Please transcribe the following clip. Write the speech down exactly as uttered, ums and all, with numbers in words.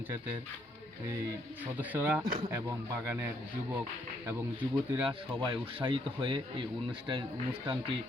পঞ্চায়েতের এই সদস্যরা এবং বাগানের যুবক এবং যুবতীরা সবাই উৎসাহিত হয়ে এই অনুষ্ঠান অনুষ্ঠানটি।